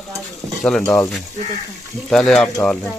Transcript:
चलें डाल दें, पहले आप डाल दें।